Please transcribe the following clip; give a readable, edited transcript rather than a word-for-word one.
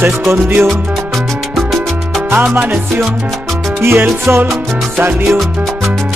Se escondió, amaneció y el sol salió.